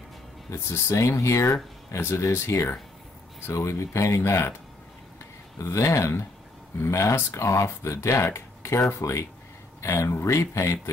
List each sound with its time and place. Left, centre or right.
0.5 s speech: left
2.0 s speech: left
3.4 s speech: left
5.6 s speech: left